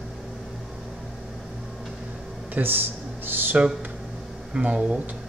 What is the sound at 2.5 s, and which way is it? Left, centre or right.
Speech, right.